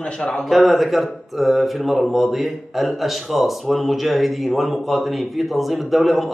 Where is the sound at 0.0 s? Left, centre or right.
Centre.